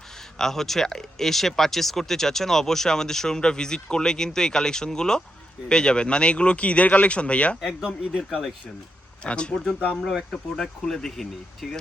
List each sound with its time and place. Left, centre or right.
0.3 s speech: centre; by 7.5 s left
8.3 s speech: centre
9.2 s speech: centre
10.0 s speech: centre
10.6 s speech: centre